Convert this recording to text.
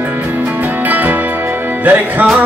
That it comes.